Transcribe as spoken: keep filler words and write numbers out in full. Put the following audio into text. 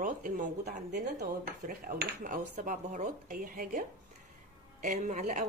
الموجود عندنا، توابل فراخ أو لحمه أو السبع بهارات، اي حاجة. آه معلقه.